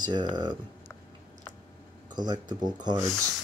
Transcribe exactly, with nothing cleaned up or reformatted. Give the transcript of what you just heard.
Uh, collectible cards.